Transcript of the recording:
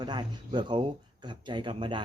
ได้เผื่อเขากลับใจกลับมาด่า